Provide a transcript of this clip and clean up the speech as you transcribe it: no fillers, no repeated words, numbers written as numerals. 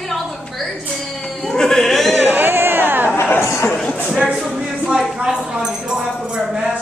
All the virgins. Yeah. Sex with me is like Comic-Con. You don't have to wear a mask.